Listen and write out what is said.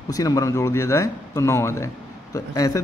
उसी नंबर में जोड़ दिया जाए तो 9 आ जाए। तो ऐसे।